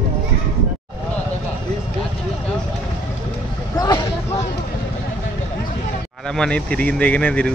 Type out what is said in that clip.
బాలమణి తిరిగిన దగ్గరనే తిరుగు.